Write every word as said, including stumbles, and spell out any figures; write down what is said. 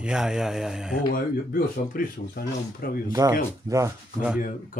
Ja, ja, ja, ja. Ovaj, bio sam prisutan, ja mu pravio Da, skelu. Kad da, da. je, kad